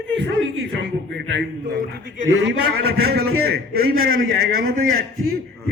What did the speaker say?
সঙ্গে কি সম্পর্ক, এটাই বুঝলাম না। এইবার কথা হচ্ছে, এইবার আমি জায়গা মতো যাচ্ছি।